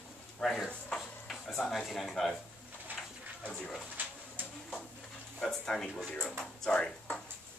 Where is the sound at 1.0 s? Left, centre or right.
Centre.